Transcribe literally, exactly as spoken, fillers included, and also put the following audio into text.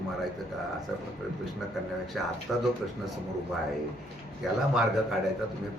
मारायचं का, असा प्रकार प्रश्न करण्यापेक्षा आत्ता जो प्रश्न समोर उभा आहे त्याला मार्ग काढायचा तुम्ही.